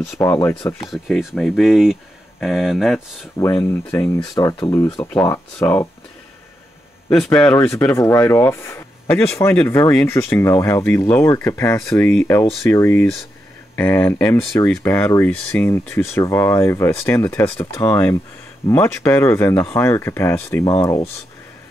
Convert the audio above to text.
Spotlight, such as the case may be, and that's when things start to lose the plot. So this battery is a bit of a write-off. I just find it very interesting, though, how the lower capacity L series and M series batteries seem to survive, stand the test of time much better than the higher capacity models.